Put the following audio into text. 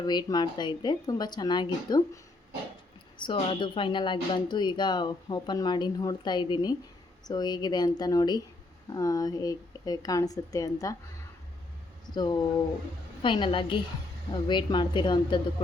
Wait ಮಾಡ್ತಾಯಿದ್ದೆ, ತುಂಬ ಚೆನ್ನಾಗಿತ್ತು. ಸೊ ಅದು ಫೈನಲ್ ಆಗಿ ಬಂತು. ಈಗ ಓಪನ್ ಮಾಡಿ ನೋಡ್ತಾ ಇದ್ದೀನಿ. ಸೊ ಹೇಗಿದೆ ಅಂತ ನೋಡಿ, ಹೇಗೆ ಕಾಣಿಸುತ್ತೆ ಅಂತ. ಸೊ ಫೈನಲಾಗಿ ವೇಟ್ ಮಾಡ್ತಿರೋ ಅಂಥದ್ದು.